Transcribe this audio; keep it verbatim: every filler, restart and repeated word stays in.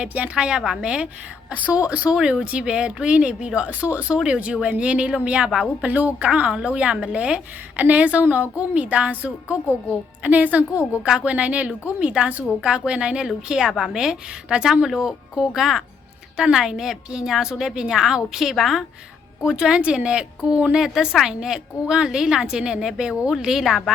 ပြန်ထားရပါမယ်။အဆိုးအဆိုးတွေကိုကြီးပဲတွေးနေပြီးတော့အဆိုးအဆိုးတွေကိုကြီးပဲမြင်နေလို့မရပါဘူး။ဘလို့ကောင်းအောင်လုပ်ရမလဲ။အနည်းဆုံးတော့ကိုမိသားစုကိုကိုကိုအနည်းဆုံးကိုကိုကိုကာကွယ်နိုင်တဲ့လူကိုမိသားစုကိုကာကွယ်နိုင်တဲ့လူဖြစ်ရပါမယ်။ဒါကြောင့်မလို့ကိုကတတ်နိုင်တဲ့ပညာဆိုတဲ့ပညာအားကိုဖြည့်ပါ။ကိုကျွမ်းကျင်တဲ့ကိုနဲ့သက်ဆိုင်တဲ့ကိုကလေးလာခြင်းတဲ့နယ်ပယ်ကိုလေးလာပါ။